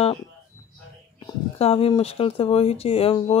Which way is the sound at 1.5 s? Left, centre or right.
Left.